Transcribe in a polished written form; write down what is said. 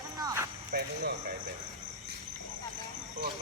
ไปข้างนอกไกลแบบ